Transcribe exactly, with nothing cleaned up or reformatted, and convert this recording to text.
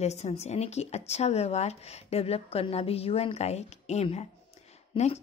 Relations, यानी कि अच्छा व्यवहार डेवलप करना भी यूएन का एक एम है। नेक्स्ट।